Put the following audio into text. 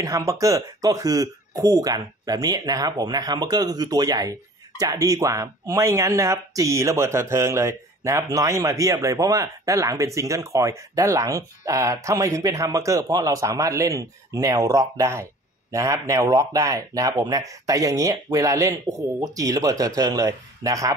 Humbucker ก็คือคู่กันแบบนี้นะครับผมนะ humbucker ก็คือตัวใหญ่จะดีกว่าไม่งั้นนะครับจีระเบิดเถิดเทิงเลยนะครับน้อยมาเพียบเลยเพราะว่าด้านหลังเป็น single coil ด้านหลัง ทำไมถึงเป็น humbucker เพราะเราสามารถเล่นแนวร็อกได้นะครับแนวร็อกได้นะครับผมนะแต่อย่างนี้เวลาเล่นโอ้โหจีระเบิดเถิดเทิงเลยนะครับ